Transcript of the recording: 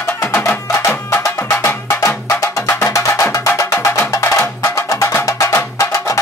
(no speech)